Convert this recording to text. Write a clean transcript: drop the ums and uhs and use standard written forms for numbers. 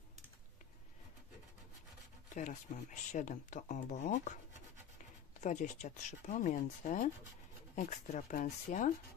Teraz mamy 7 to obok, 23 pomiędzy, ekstra pensja.